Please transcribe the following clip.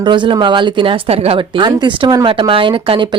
రోజులు మా వాళ్ళు తినేస్తారు కాబట్టి అంత ఇష్టం అనమాట మా ఆయనకు కానీ.